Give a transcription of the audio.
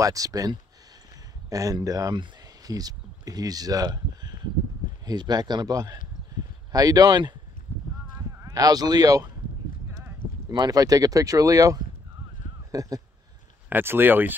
Flat spin, and he's back on the boat. How you doing? How's Leo? You mind if I take a picture of Leo? That's Leo.